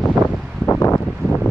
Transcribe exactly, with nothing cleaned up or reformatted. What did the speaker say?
(no speech)